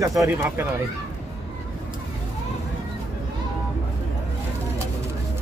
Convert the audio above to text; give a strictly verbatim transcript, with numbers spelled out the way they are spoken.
Sorry, माफ करना भाई।